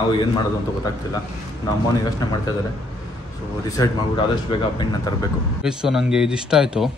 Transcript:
ನಾವು ಏನು ಮಾಡೋದು ಅಂತ ಗೊತ್ತಾಗ್ತಿಲ್ಲ. ನಮ್ಮನ್ನು ಯೋಚನೆ ಮಾಡ್ತಾ ಇದ್ದಾರೆ. ಸೊ ಡಿಸೈಡ್ ಮಾಡ್ಬಿಟ್ಟು ಆದಷ್ಟು ಬೇಗ ಪೇಂಟ್ನ ತರಬೇಕು. ಸೊ ನನಗೆ ಇದಿಷ್ಟ ಆಯಿತು.